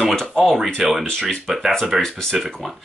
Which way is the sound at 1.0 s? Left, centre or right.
Centre.